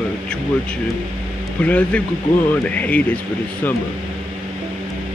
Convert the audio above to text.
Georgia, but I think we're going on a hiatus for the summer.